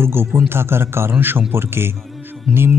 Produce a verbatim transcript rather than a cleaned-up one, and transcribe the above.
গোপন থাকার কারণ সম্পর্কে নিম্ন।